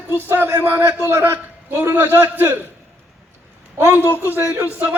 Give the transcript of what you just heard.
Kutsal emanet olarak korunacaktır. 19 Eylül Savaş.